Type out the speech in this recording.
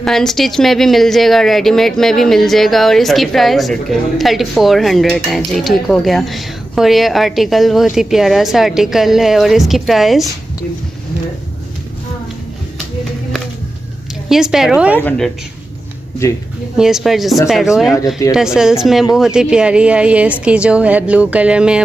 Unstitch में भी मिल जाएगा, रेडीमेड में भी मिल जाएगा। और इसकी प्राइस 3400 है जी, ठीक हो गया। और ये आर्टिकल बहुत ही प्यारा सा आर्टिकल है। और इसकी प्राइस, ये स्पैरो है जी, ये इस पर स्पैरो है, टसल्स में बहुत ही प्यारी है। ये इसकी जो है ब्लू कलर में है।